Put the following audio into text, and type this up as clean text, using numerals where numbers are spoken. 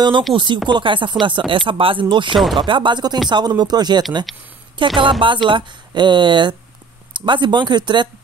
Eu não consigo colocar essa fundação, essa base no chão, tropa. É a base que eu tenho salva no meu projeto, né? Que é aquela base lá, base bunker.